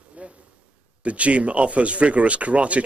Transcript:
The gym offers rigorous karate